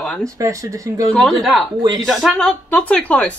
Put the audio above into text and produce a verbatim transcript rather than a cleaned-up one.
One. Special edition glow, glow in the dark. Wish. You don't, don't not, not so close.